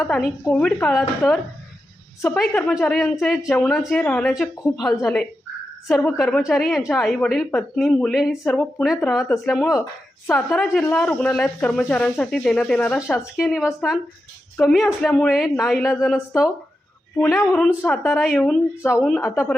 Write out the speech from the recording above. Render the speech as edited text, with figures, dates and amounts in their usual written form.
आणि कोविड काळात तर सफाई कर्मचाऱ्यांचे जेवणाचे, राहण्याचे खूप हाल झाले. सर्व कर्मचारी यांच्या आई वडील, पत्नी, मुले हे सर्व पुण्यात राहत असल्यामुळं सातारा जिल्हा रुग्णालयात कर्मचाऱ्यांसाठी देण्यात येणारा शासकीय निवासस्थान कमी असल्यामुळे नाईलाजास्तव पुण्यावरून सातारा येऊन जाऊन आतापर्यंत.